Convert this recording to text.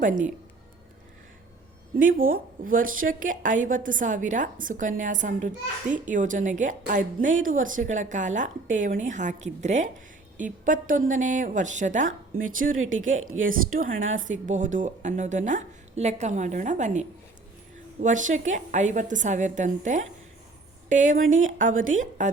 ಬನ್ನಿ. ನೀವು ವರ್ಷಕ್ಕೆ 50,000 ಸುಕನ್ಯಾ ಸಮೃದ್ಧಿ ಯೋಜನೆಗೆ 15 ವರ್ಷಗಳ ಕಾಲ ಠೇವಣಿ ಹಾಕಿದರೆ 21ನೇ ವರ್ಷದ ಮೆಚ್ಯೂರಿಟಿಗೆ ಎಷ್ಟು ಹಣ ಸಿಗಬಹುದು ಅನ್ನೋದನ್ನು ಲೆಕ್ಕ ಮಾಡೋಣ ಬನ್ನಿ. ವರ್ಷಕ್ಕೆ 50,000ದಂತೆ, ಠೇವಣಿ ಅವಧಿ.